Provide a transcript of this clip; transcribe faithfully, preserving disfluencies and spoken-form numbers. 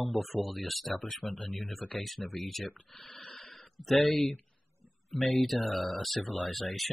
Before the establishment and unification of Egypt. They made a, a civilization.